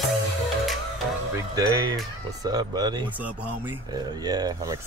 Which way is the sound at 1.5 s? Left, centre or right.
Centre.